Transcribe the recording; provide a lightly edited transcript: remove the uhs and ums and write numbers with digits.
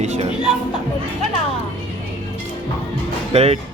Ilang taon ka na?